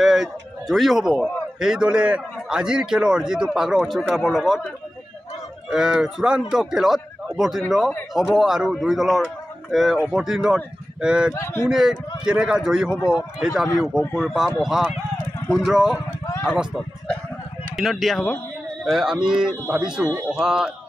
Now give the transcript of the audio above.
জয়ী হ'ব, সেই দলে আজিৰ খেলৰ যিটো পাগ্ৰ অচুৰ ক্লাবৰ লগত চূড়ান্ত খেলত অৱতীৰ্ণ হ'ব আৰু দুই দলৰ অৱতীৰ্ণত কোনে কেনেকুৱা জয়ী হ'ব, সেইটো আমি উপভোগ কৰিব পাম অহা 15 আগষ্টত। দিনত দিয়া হ'ব? আমি ভাবিছোঁ অহা।